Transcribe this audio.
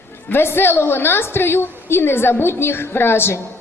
Веселого настрою і незабутніх вражень!